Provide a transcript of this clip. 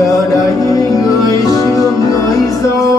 Giờ đây người sương người gió.